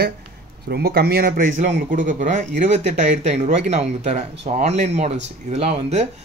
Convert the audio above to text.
ரொம்ப கம்மியான ப்ரைஸில் உங்களுக்கு கொடுக்க போகிறேன். 28,500 ரூவாய்க்கு நான் உங்களுக்கு தரேன். So online models இதெல்லாம் வந்து.